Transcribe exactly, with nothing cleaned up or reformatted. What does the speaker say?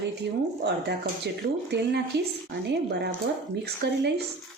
ફરીથી હું અડધા કપ જેટલું તેલ નાખીશ અને બરાબર મિક્સ કરી લઈશ.